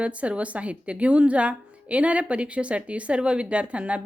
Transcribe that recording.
सर्व साहित्य घेऊन जा. येणाऱ्या परीक्षेसाठी सर्व विद्यार्थ्यांना.